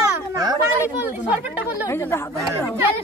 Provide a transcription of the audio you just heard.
পানি শরবতটা বললে।